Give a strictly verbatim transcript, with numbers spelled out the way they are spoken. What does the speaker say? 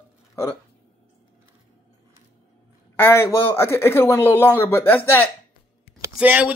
Hold up. All right, well, I could, it could have went a little longer, but that's that. Sandwich.